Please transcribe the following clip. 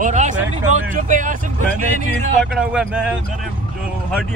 और आसिम भी बहुत चुप है, आसिम कुछ कह नहीं मैंने चीज रहा। पकड़ा हुआ है, मैं मेरे जो हड्डी।